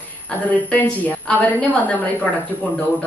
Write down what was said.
അത് റിട്ടേൺ ചെയ്യാം. അവരെന്നെ വന്ന് നമ്മളെ ഈ പ്രൊഡക്റ്റ് കൊണ്ടുപോകും.